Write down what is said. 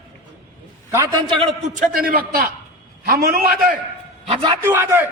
का त्यांच्याकडे तुच्छतेने बघता? हा मनुवाद आहे, हा जातीवाद आहे.